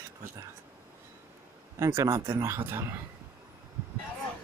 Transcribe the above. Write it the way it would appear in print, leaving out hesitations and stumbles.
Pătat. Încă n-am terminat hotelul.